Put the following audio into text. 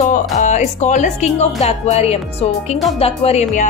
Is called as king of the aquarium. So king of the aquarium.